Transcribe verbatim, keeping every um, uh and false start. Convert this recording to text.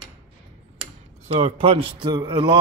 So I've punched a, a large